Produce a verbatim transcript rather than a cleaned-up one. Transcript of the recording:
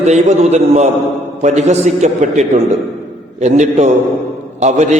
ദൈവദൂതന്മാർ പരിഹസിക്കപ്പെട്ടിട്ടുണ്ട്. എന്നിട്ടോ അവരെ.